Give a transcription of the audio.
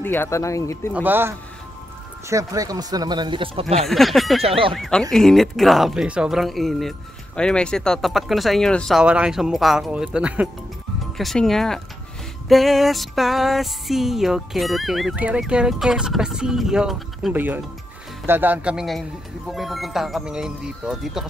Hindi yata nangingitim eh. Aba, siyempre, kamusta naman ang likas pa tayo? Charot. Ang init, grabe. Sobrang init. Anyways, ito, tapat ko na sa inyo. Nasasawa na kayo sa mukha ko. Ito na. Kasi nga, Despacio, quiero, quiero, quiero, quiero, despacio. Ano ba yun? Dadaan kami ngayon, may pupuntahan kami ngayon dito. Dito.